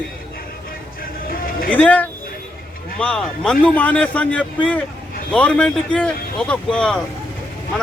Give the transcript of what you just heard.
ఇదే మా మందు మానేస్తా అని చెప్పి గవర్నమెంట్కి ఒక మన.